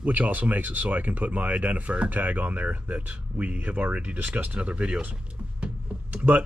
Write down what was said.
Which also makes it so I can put my identifier tag on there that we have already discussed in other videos. But